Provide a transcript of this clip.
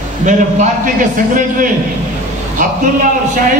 मेरे पार्टी के सेक्रेटरी अब्दुल्ला और शाहिद।